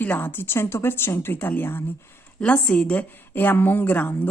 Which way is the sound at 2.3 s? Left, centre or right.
Centre.